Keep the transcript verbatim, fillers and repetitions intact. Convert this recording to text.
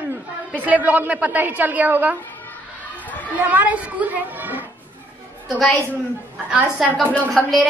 पिछले ब्लॉग में पता ही चल गया होगा। ये हमारा स्कूल है। तो गाइस आज सर का ब्लॉग हम ले रहे।